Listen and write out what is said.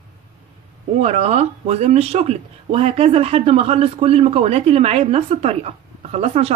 ووراها جزء من الشوكليت، وهكذا لحد ما اخلص كل المكونات اللي معايا بنفس الطريقة. اخلصها ان شاء.